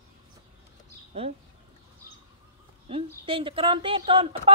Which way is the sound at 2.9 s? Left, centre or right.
Centre.